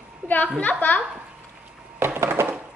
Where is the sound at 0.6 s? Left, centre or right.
Left.